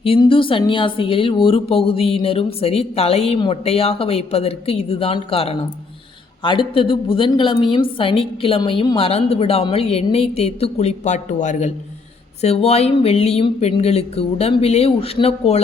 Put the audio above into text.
இந்து சந்நியாசிகளில் ஒரு பகுதியினரும் சரி, தலையை மொட்டையாக வைப்பதற்கு இதுதான் காரணம். அடுத்தது புதன்கிழமையும் சனிக்கிழமையும் மறந்து விடாமல் எண்ணெய் தேய்த்து குளிப்பாட்டுவார்கள். செவ்வாயும் வெள்ளியும் பெண்களுக்கு உடம்பிலே உஷ்ண.